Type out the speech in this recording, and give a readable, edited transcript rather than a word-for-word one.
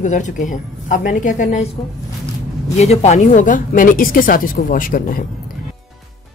गुजर चुके हैं। अब मैंने क्या करना है, इसको ये जो पानी होगा मैंने इसके साथ इसको वॉश करना है।